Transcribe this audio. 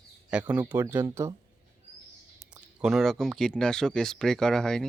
এখনও পর্যন্ত কোনো রকম কীটনাশক স্প্রে করা হয়নি।